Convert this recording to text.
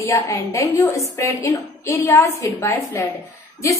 And dengue spread in areas hit by flood. जिस